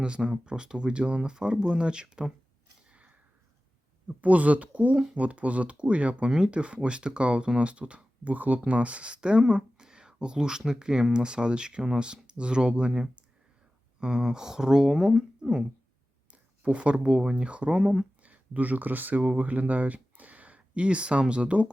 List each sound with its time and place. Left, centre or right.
0.0 s speech: right
4.1 s speech: right
9.8 s a sound: centre
10.7 s speech: centre
16.3 s speech: right
17.7 s speech: centre
18.2 s speech: right
19.2 s speech: right